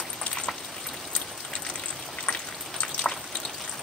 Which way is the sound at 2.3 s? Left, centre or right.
Left.